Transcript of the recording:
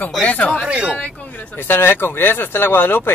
Congreso. Esta no es el Congreso, esta es la Guadalupe.